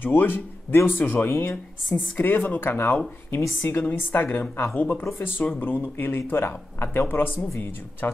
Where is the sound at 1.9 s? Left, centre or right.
Left.